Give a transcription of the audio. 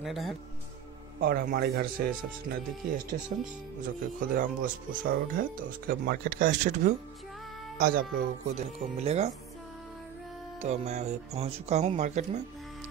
बने रहें। और हमारे घर से सबसे नज़दीकी स्टेशन जो कि खुदीराम बोस पूसा रोड है, तो उसके मार्केट का स्ट्रीट व्यू आज आप लोगों को देखने को मिलेगा। तो मैं अभी पहुंच चुका हूं मार्केट में।